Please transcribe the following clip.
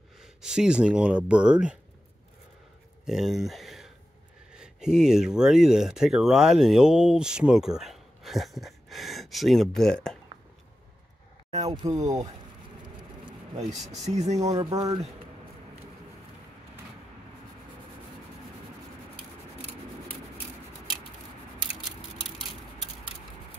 Seasoning on our bird, and he is ready to take a ride in the old smoker. See you in a bit. Now we'll put a little nice seasoning on our bird.